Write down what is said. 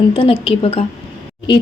नक्की बघा.